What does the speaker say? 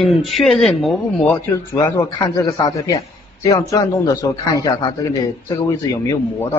确认磨不磨，就是主要说看这个刹车片，这样转动的时候看一下它这个位置有没有磨到。